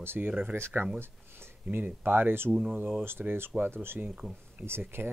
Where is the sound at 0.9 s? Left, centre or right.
Right.